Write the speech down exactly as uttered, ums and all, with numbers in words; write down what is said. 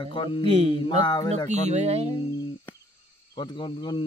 Con kỳ, nó, nó ma với là con kỳ với ấy. Con con con.